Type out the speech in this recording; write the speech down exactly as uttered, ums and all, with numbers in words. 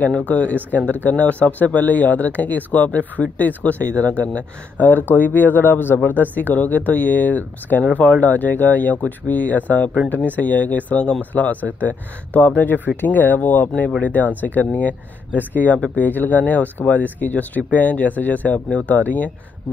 Scanner को इसके अंदर करना है। और सबसे पहले याद रखें कि इसको आपने फिट इसको सही तरह करना है। अगर कोई भी अगर आप ज़बरदस्ती करोगे तो ये स्कैनर फॉल्ट आ जाएगा या कुछ भी ऐसा प्रिंट नहीं सही आएगा, इस तरह का मसला आ सकता है। तो आपने जो फिटिंग है वो आपने बड़े ध्यान से करनी है। इसके यहाँ पे पेज लगाने हैं, उसके बाद इसकी जो स्ट्रिपें हैं जैसे जैसे आपने उतारी हैं।